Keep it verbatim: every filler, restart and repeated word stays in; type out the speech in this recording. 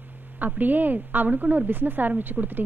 அப்படியே அவனுக்குன்னு ஒரு பிசினஸ் ஆரம்பிச்சு கொடுத்துட்டீங்க.